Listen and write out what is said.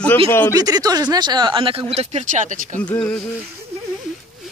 У Питри тоже, знаешь, она как будто в перчаточках. Да.